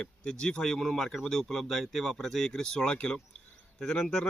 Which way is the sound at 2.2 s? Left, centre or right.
Centre.